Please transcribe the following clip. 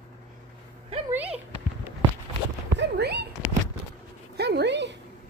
Henry! Henry! Henry!